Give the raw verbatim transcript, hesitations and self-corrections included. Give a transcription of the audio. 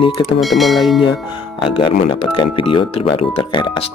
Ke teman-teman lainnya agar mendapatkan video terbaru terkait.